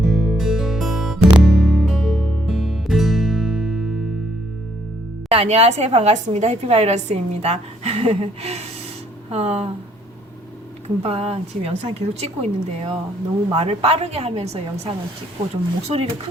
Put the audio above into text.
안녕하세요. 반갑습니다. 해피바이러스입니다. 금방 지금 영상 계속 찍고 있는데요. 너무 말을 빠르게 하면서 영상을 찍고 좀 목소리를 크게.